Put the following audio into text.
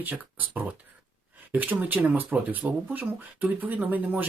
Як спротив. Якщо ми чинимо спротив Слову Божому, то відповідно ми не можемо.